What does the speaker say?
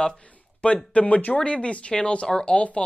But the majority of these channels are all